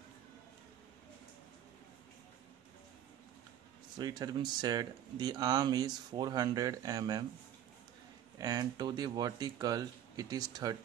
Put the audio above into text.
So it has been said the arm is 400 mm and to the vertical it is 30.